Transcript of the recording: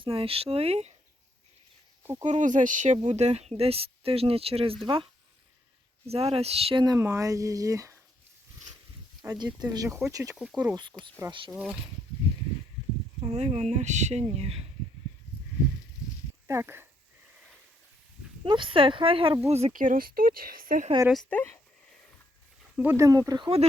Знайшли. Кукуруза ще буде десь тижні через два. Зараз ще немає її. А діти вже хочуть кукурузку, спрашувала. Але вона ще ні. Так. Ну все, хай гарбузики ростуть, все хай росте. Будемо приходити.